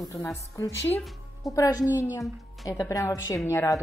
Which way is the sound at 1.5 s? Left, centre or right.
Left.